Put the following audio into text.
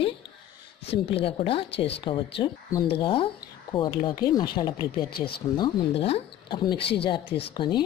సింపుల్గా కూడా చేసుకోవచ్చు. ముందుగా కూరలోకి మసాలా ప్రిపేర్ చేసుకుందాం. ముందుగా ఒక మిక్సీ జార్ తీసుకొని.